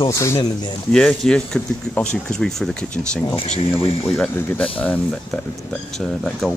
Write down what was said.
Or 3-0 in the end. Yeah, could be, obviously because we threw the kitchen sink. Obviously, you know, we had to get that goal.